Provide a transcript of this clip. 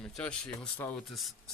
Тяжче його ставити.